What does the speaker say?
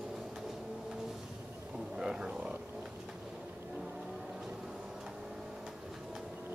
Ooh, that hurt a lot.